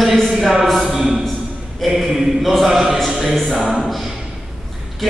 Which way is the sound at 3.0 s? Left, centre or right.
Centre.